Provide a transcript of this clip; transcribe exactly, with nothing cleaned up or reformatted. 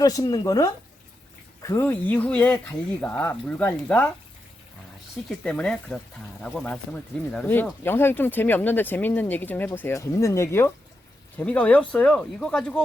심는 거는 그 이후에 관리가, 물 관리가 아, 쉽기 때문에 그렇다라고 말씀을 드립니다. 그래서 영상이 좀 재미없는데 재밌는 얘기 좀 해보세요. 재밌는 얘기요? 재미가 왜 없어요? 이거 가지고.